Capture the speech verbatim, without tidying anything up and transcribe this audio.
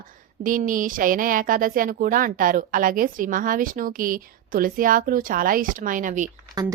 దీన్ని శయన ఏకాదశి అని కూడా అంటారు. అలాగే శ్రీ మహావిష్ణువుకి తులసి ఆకులు చాలా ఇష్టమైనవి.